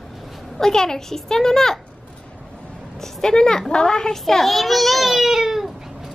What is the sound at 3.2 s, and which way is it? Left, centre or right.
Speech, left.